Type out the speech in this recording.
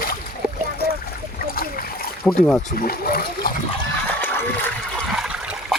পুঁটি মাছ শুধু।